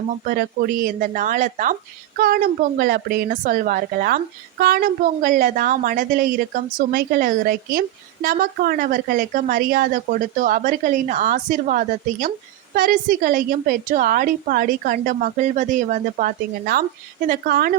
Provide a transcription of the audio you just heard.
பெறக்கூடிய இந்த நாளை தான் காணும் பொங்கல் அப்படின்னு சொல்வார்களாம். காணும் பொங்கலில் தான் மனதில் இருக்கும் சுமைகளை இறக்கி நமக்கானவர்களுக்கு மரியாதை கொடுத்து அவர்களின் ஆசிர்வாதத்தையும் பரிசுகளையும் பெற்று ஆடி பாடி கண்டு மகிழ்வதே வந்து பார்த்திங்கன்னா இந்த காணும்.